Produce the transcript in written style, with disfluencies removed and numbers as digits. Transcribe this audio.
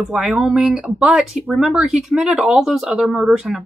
Wyoming, but remember, he committed all those other murders in